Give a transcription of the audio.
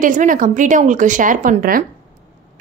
டீட்டெயில்ஸுமே நான் கம்ப்ளீட்டாக உங்களுக்கு ஷேர் பண்ணுறேன்.